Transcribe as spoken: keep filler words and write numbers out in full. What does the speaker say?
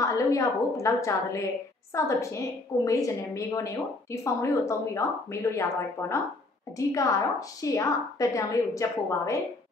အလုပ်ရဖို့ဘယ်လောက်ကြာသလဲစသဖြင့်ကိုမေးချင်တဲ့မေးခွန်းတွေကိုဒီ form လေးကိုသုံးပြီးတော့မေးလို့ရသွားပြီပေါ့နော်။အဓိကကတော့ရှေ့က pattern လေးကိုကျက်ဖို့ပါပဲ။